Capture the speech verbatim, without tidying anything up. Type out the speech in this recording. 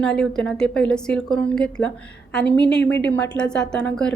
आले होते ना, ते पहिलं सील करून घेतलं. आणि मी नेहमी डीमार्टला जाताना घर.